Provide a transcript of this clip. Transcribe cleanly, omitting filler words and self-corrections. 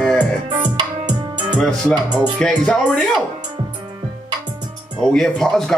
First slap, okay. Is that already out? Oh yeah, Potter's got.